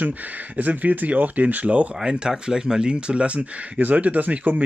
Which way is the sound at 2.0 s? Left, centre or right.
Right.